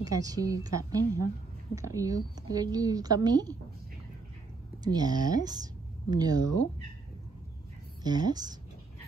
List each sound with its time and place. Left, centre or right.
0.0 s a woman's voice: centre
4.8 s speech: centre
8.0 s a woman's voice: centre